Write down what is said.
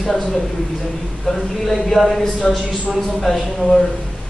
Kinds of activities, and currently, like, we are in his touch. He's showing some passion over.